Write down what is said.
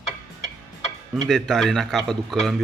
Um detalhe na capa do câmbio.